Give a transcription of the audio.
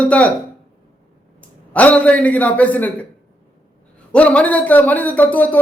கொடுத்தார். அதனால தான் இன்னைக்கு நான் பேசின்னு இருக்கேன். ஒரு மனித தத்துவத்தோடு.